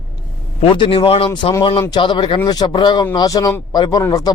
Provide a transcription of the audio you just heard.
పూర్తి నివారణం, సంహరణం, చేతబడి కన్వేష ప్రయోగం నాశనం, పరిపూర్ణ రక్త.